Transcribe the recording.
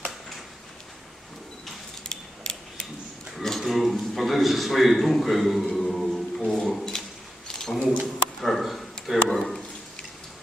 Я скажу, поділюся своєю думкою по тому, як треба.